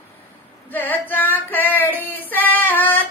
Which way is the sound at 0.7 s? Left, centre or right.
Left.